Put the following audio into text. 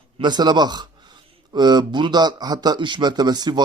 Mesela bak, bunu da hatta 3 mertebesi var.